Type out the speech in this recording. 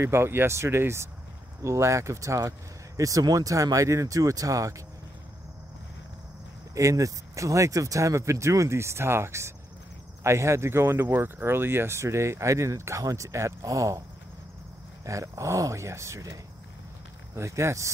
About yesterday's lack of talk. It's the one time I didn't do a talk in the length of time I've been doing these talks. I had to go into work early yesterday. I didn't hunt at all. At all yesterday. Like, that.